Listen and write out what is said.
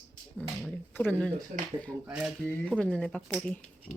우리 푸른 눈, 서리태콩 까야지. 푸른 눈의 박보리.